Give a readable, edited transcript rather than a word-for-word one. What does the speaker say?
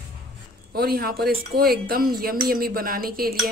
और यहाँ पर इसको एकदम यमी यमी बनाने के लिए।